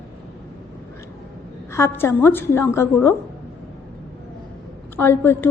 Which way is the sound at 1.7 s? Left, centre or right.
Centre.